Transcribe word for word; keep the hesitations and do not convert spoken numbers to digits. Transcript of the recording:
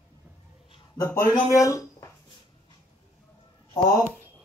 The polynomial of.